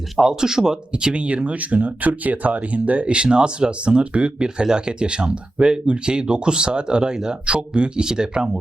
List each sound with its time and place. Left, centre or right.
0.2 s speech: centre
0.9 s speech: right
3.1 s speech: right